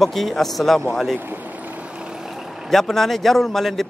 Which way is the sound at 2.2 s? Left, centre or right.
Centre.